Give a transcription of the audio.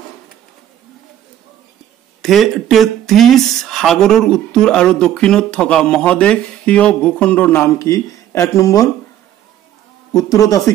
Tethys সাগৰৰ উত্তৰ আৰু দক্ষিণত থকা মহাদেশীয় ভূখণ্ডৰ নাম কি? 1 নম্বৰ উত্তৰত আছে।